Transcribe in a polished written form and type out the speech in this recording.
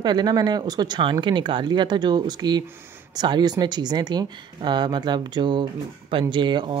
पहले ना मैंने उसको छान के निकाल लिया था, जो उसकी सारी उसमें चीज़ें थी, मतलब जो पंजे।